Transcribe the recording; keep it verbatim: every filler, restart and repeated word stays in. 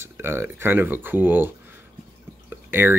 Uh, kind of a cool area.